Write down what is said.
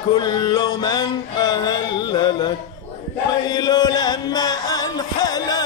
كل من أهل لك ويل لما أنحلت.